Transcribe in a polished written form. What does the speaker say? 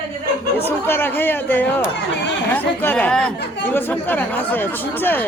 이 손가락 해야 돼요. 손가락. 이거 손가락 하세요. 진짜예요.